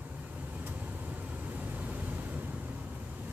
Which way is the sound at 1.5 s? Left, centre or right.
Right.